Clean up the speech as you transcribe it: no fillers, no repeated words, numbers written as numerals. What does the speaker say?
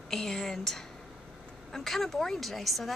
And I'm kind of boring today, so